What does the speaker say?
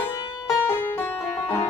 (no speech)